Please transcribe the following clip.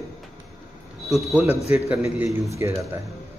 Tooth को लग्जेट करने के लिए यूज़ किया जाता है।